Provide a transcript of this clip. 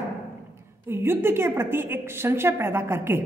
युद्ध के प्रति एक संशय पैदा करके।